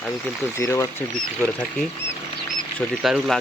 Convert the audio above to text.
আমি কিন্তু জিরো বাচ্চা বিক্রি করে থাকি। যদি কারো লাগে।